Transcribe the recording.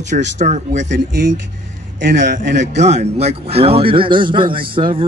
Start with an ink and a gun? Like, how did that start? There's been several.